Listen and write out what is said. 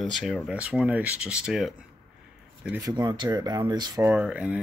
Does help. That's one extra step that if you're going to tear it down this far and